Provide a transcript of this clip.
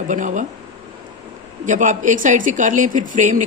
बना हुआ। जब आप एक साइड से कर लें फिर फ्रेम।